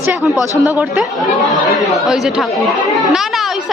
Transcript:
এখন পছন্দ করতে। ওই যে ঠাকুর, না না ওই।